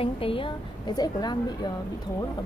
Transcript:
Tránh cái rễ của lan bị thối hoặc.